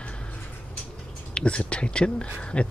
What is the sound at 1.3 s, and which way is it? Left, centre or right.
Speech, left.